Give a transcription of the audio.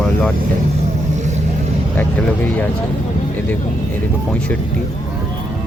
লটটাই একটা লোকেরই আছে। এ দেখুন, এ দুটো 65।